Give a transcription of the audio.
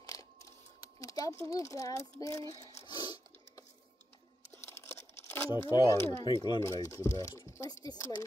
Double raspberry. So far, the pink lemonade's the best. What's this one?